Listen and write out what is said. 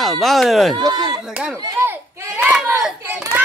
Vámonos. Yo sí le gano. Queremos que